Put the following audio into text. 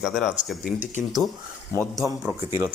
আজকের দিনটি কিন্তু মধ্যম প্রকৃতির।